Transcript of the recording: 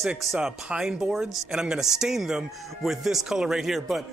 Six pine boards, and I'm gonna stain them with this color right here. But